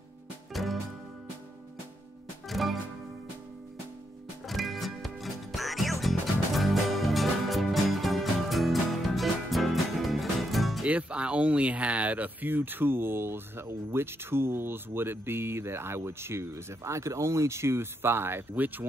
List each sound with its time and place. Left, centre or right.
0.5 s music: centre
2.4 s music: centre
4.5 s music: centre
10.9 s speech: right